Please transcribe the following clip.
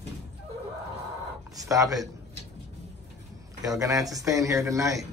Stop it. Y'all gonna have to stay in here tonight.